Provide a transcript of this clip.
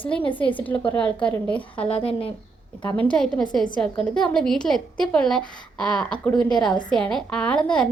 Message അയച്ചിട്ടുള്ള കുറേ ആൾക്കാരുണ്ട്. അല്ലാതെ തന്നെ കമൻറ്റായിട്ട് മെസ്സേജ് അയച്ച ആൾക്കാരുണ്ട്. ഇത് നമ്മൾ വീട്ടിലെത്തിയപ്പോഴുള്ള അക്കുടുവിന്റെ ഒരു അവസ്ഥയാണ്. ആളെന്ന് പറഞ്ഞാൽ.